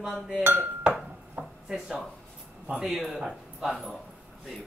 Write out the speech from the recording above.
マンデーセッションっていうバンドという。